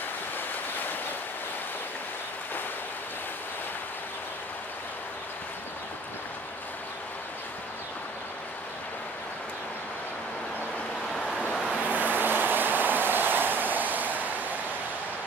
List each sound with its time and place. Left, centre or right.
11.1 s vehicle: centre
11.8 s vehicle: right